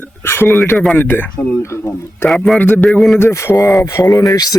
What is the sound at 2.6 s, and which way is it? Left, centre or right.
Speech, left.